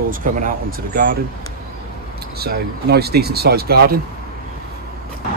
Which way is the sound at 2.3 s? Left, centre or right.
Right.